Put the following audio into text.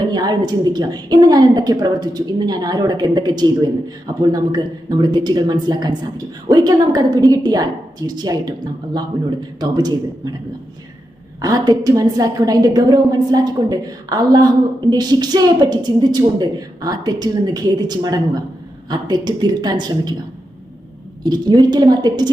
ആഴ്ന്ന് ചിന്തിക്കുക, ഇന്ന് ഞാൻ എന്തൊക്കെ പ്രവർത്തിച്ചു, ഇന്ന് ഞാൻ ആരോടൊക്കെ എന്തൊക്കെ ചെയ്തു എന്ന്. അപ്പോൾ നമുക്ക് നമ്മുടെ തെറ്റുകൾ മനസ്സിലാക്കാൻ സാധിക്കും. ഒരിക്കൽ നമുക്കത് പിടികിട്ടിയാൽ തീർച്ചയായിട്ടും നാം അള്ളാഹുവിനോട് തൗബ ചെയ്ത് മടങ്ങുക. ആ തെറ്റ് മനസ്സിലാക്കിക്കൊണ്ട്, അതിന്റെ ഗൗരവം മനസ്സിലാക്കിക്കൊണ്ട്, അള്ളാഹുവിന്റെ ശിക്ഷയെ പറ്റി ചിന്തിച്ചുകൊണ്ട് ആ തെറ്റിൽ നിന്ന് ഖേദിച്ച് മടങ്ങുക. ആ തെറ്റ് തിരുത്താൻ ശ്രമിക്കുക. ഇനി ഒരിക്കലും ആ തെറ്റ്.